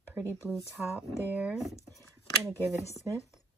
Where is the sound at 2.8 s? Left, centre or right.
Left.